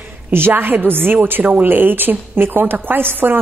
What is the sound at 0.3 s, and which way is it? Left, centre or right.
A woman's voice, right.